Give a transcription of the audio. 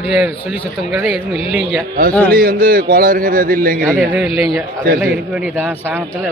சுழி சுத்தங்கிறது எதுவும் இல்லைங்க. அது சுழி வந்து கோளாறுங்கிறது எதுவும் இல்லைங்க. அது எதுவும் இல்லைங்க. அதெல்லாம் இருக்க வேண்டியதான் சாணத்தில்.